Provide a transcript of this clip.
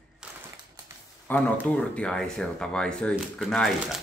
Ano Turtiaiselta vai söisitkö näitä?